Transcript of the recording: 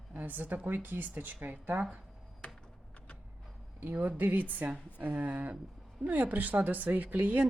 З такою кісточкою, так? І от дивіться, ну, я прийшла до своїх клієнтів.